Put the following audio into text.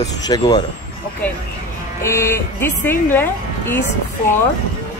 Che Guevara. Okay. This singlet is for.